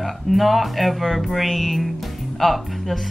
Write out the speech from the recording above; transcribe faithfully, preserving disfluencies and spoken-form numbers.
Not ever bringing up the